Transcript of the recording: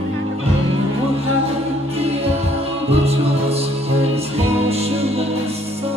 Oh, the albatross is motionless.